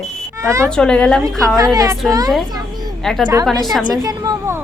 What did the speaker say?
তারপর চলে গেলাম খাবারের রেস্টুরেন্টে, একটা দোকানের সামনে। চিকেন মোমো।